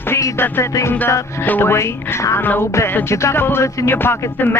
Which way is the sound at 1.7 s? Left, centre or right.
Left.